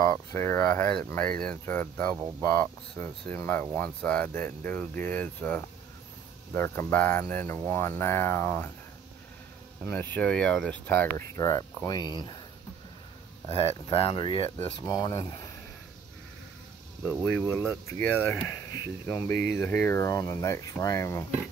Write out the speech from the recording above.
Box here, I had it made into a double box, and it seemed like one side didn't do good, so they're combined into one now. I'm going to show y'all this Tigerstripe queen. I hadn't found her yet this morning, but we will look together. She's going to be either here or on the next frame.